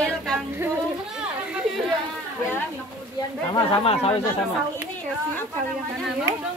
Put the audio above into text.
Kangkung. Ya, kemudian Sama, sausnya sama. Ini apa namanya?